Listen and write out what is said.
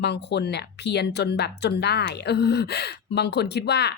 บางคนเนี่ยเพียรจนแบบจนได้ เออ บางคนคิดว่า